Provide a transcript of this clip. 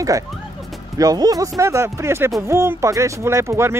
Kaj? Ja, v ono smer, da prideš lepo ven, pa greš v lepo gor.